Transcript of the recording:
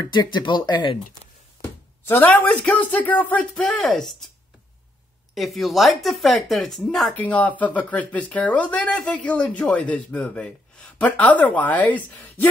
Predictable end. So that was Ghost of Girlfriends Past. If you like the fact that it's knocking off of A Christmas Carol, then I think you'll enjoy this movie. But otherwise, you